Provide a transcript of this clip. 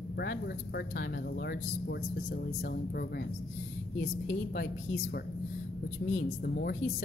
Brad works part-time at a large sports facility selling programs. He is paid by piecework, which means the more he